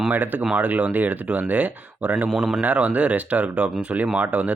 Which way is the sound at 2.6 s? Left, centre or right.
Right.